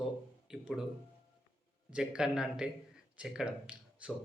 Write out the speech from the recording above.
ఇప్పుడు జక్కన్న అంటే చెక్కడం. సో.